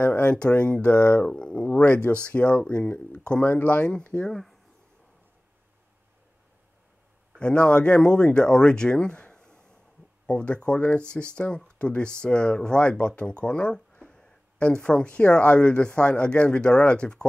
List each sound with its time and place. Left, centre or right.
0.0 s speech: left
1.3 s a sound: centre
1.7 s a sound: left
2.2 s speech: left
4.3 s speech: centre
7.3 s speech: centre